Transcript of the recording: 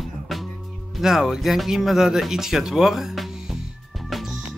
Nou, ik denk niet meer dat het iets gaat worden.